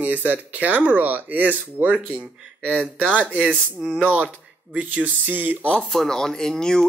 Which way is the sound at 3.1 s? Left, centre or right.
Right.